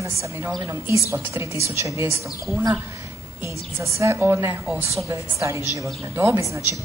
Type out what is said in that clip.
Sa mirovinom ispod 3200 kuna i za sve one osobe starije životne dobi, znači.